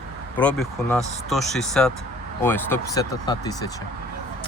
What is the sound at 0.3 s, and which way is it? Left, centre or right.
Speech, centre.